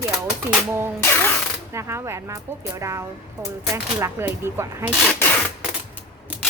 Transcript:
เดี๋ยว4 โมงปุ๊บนะคะ แหวนมาปุ๊บเดี๋ยวดาวโทรแจ้งคุณรักเลยดีกว่าให้ชัวร์